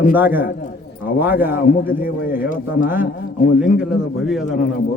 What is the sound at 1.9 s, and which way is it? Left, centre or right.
Speech, centre.